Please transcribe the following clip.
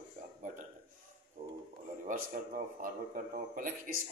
का बटन है। तो अगर रिवर्स करना हो, फॉरवर्ड करना हो, क्लिक इस।